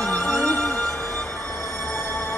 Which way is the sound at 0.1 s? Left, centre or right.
Centre.